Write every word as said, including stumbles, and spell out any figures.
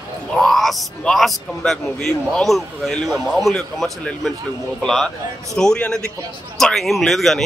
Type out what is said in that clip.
Mass mass comeback movie. మామూలు element, మామూలు commercial elements లేవు లోపల. స్టోరీ అనేది కొత్తగా ఏం లేదు కానీ.